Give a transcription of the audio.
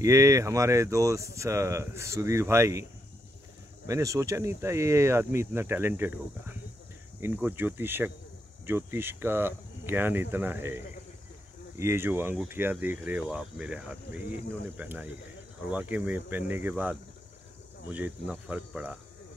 ये हमारे दोस्त सुधीर भाई, मैंने सोचा नहीं था ये आदमी इतना टैलेंटेड होगा। इनको ज्योतिष का ज्ञान इतना है। ये जो अंगूठियाँ देख रहे हो आप मेरे हाथ में, ये इन्होंने पहनाई है और वाकई में पहनने के बाद मुझे इतना फ़र्क पड़ा।